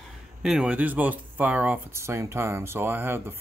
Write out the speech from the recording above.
Anyway, these both fire off at the same time, so I have the